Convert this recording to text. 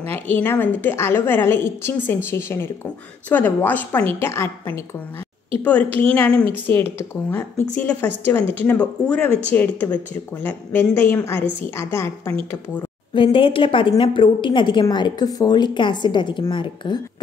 ஏன்னா வந்துட்டு அலோவேரால itching sensation இருக்கும். ஸோ அதை வாஷ் பண்ணிவிட்டு ஆட் பண்ணிக்கோங்க. இப்போ ஒரு க்ளீனான மிக்ஸி எடுத்துக்கோங்க. மிக்சியில் ஃபஸ்ட்டு வந்துட்டு நம்ம ஊற வச்சு எடுத்து வச்சுருக்கோம்ல வெந்தயம் அரிசி, அதை ஆட் பண்ணிக்க போகிறோம். வெந்தயத்தில் பார்த்திங்கன்னா ப்ரோட்டீன் அதிகமாக இருக்குது, ஃபோலிக் ஆசிட் அதிகமாக இருக்குது.